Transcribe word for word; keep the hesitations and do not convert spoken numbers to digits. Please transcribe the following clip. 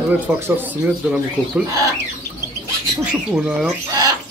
Red Factor ستمية درهم ال couple. نشوفو هنايا.